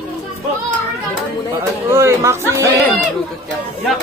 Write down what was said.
Uy, Maxi!